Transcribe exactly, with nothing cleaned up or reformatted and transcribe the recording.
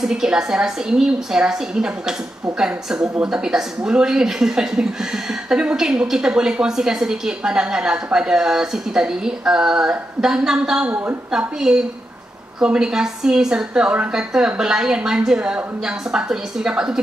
Sedikitlah, saya rasa ini saya rasa ini dah bukan bukan sebumbung tapi tak sebulu ni. Tapi mungkin kita boleh kongsikan sedikit pandangan lah kepada Siti tadi. Uh, dah enam tahun tapi komunikasi serta orang kata belayan manja yang sepatutnya isteri dapat tu.